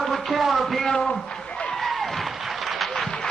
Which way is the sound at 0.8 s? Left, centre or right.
Centre.